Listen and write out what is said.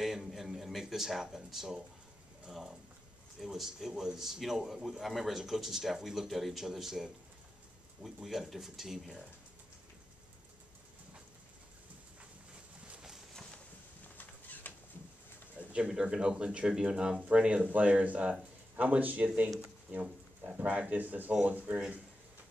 And make this happen. So it was, you know, I remember as a coaching staff, we looked at each other and said, we got a different team here. Jimmy Durkin, Oakland Tribune. For any of the players, how much do you think, that practice, this whole experience,